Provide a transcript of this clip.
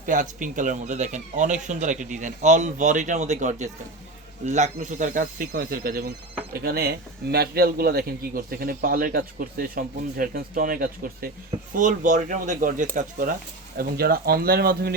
পেঁয়াজ পিঙ্ক কালারের মধ্যে দেখেন অনেক সুন্দর একটা ডিজাইন, অল বডিটার মধ্যে গর্জিয়াস কাজ, লাকনো সুতার কাজ, সিকোয়েন্সের কাজ। এবং এখানে ম্যাটেরিয়ালগুলো দেখেন কি করছে, এখানে পালের কাজ করছে, সম্পূর্ণ ঝাড়খান্ড স্টোনের কাজ করছে, ফুল বডিটার মধ্যে গর্জিয়াস কাজ করা। এবং যারা অনলাইনের মাধ্যমে